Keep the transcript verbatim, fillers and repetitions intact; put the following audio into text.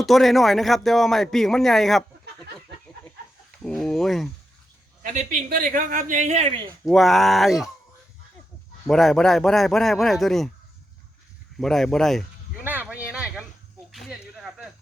ตัวน้อยๆนะครับ แต่ว่าไม้ปีกมันใหญ่ครับ โอ้ย กันได้ปิ้งตัวนี้ครับครับใหญ่แห้งนี่ วายบ่ได้บ่ได้บ่ได้บ่ได้บ่ได้ตัวนี้บ่ได้บ่ได้ อยู่หน้าพญานาคกันปลูกทุเรียนอยู่นะครับเด้อ